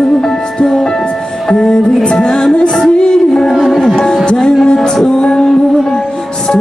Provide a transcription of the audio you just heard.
Closed doors. Every time I see you, I die a little more.